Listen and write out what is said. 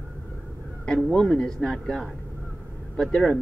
And woman is not God. But there are